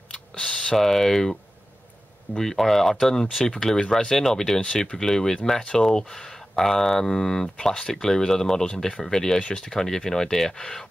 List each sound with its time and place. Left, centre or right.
0.1 s a sound: centre
0.7 s speech: centre
2.3 s speech: centre